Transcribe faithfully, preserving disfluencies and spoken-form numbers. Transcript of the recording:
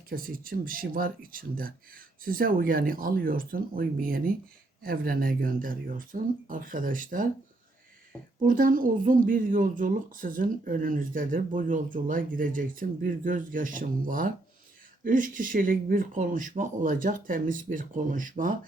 Herkes için bir şey var içinde. Size uyanı alıyorsun, uymayanı evrene gönderiyorsun. Arkadaşlar, buradan uzun bir yolculuk sizin önünüzdedir. Bu yolculuğa gideceksin. Bir gözyaşım var. Üç kişilik bir konuşma olacak. Temiz bir konuşma.